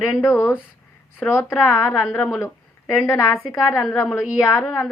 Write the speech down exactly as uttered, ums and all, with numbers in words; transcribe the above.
రెండు శ్రోత్ర రంధ్రములు, రెండు నాసికా రంధ్రములు. ఈ ఆరు.